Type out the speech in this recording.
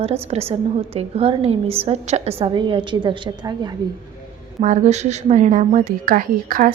तरच प्रसन्न होते. घर नेहमी स्वच्छ असावे याची दक्षता घ्यावी. मार्गशीर्ष महिन्यामध्ये काही खास.